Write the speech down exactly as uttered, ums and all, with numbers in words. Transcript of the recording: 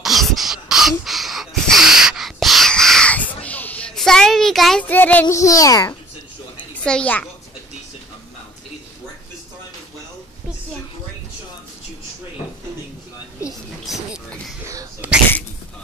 Is in the pillows. Sorry if you guys didn't hear. So yeah. A decent amount. It is breakfast time as well. This is a great chance to trade for things that I normally trade for. So.